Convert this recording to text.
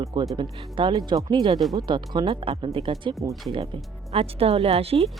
করে দেবেন, তাহলে যখনই যা দেবো তৎক্ষণাৎ আপনাদের কাছে পৌঁছে যাবে। আজ তাহলে আসি।